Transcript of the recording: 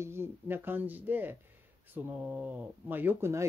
な感じで、まあ、良くない。